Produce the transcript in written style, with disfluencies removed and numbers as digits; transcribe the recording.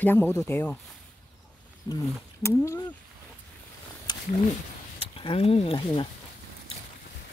그냥 먹어도 돼요. 맛있네.